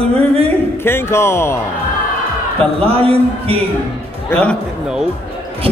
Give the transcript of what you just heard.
The movie? King Kong. The Lion King. No? No.